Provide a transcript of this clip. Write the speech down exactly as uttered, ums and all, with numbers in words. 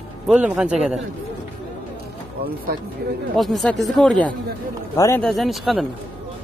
Bo'ldimi qanchagadir? Oltmish sakkiz. Oltmish sakkizni ko'rgan. Variant ajrani chiqadimi?